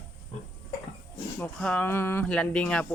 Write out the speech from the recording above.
Mukhang landing nga po.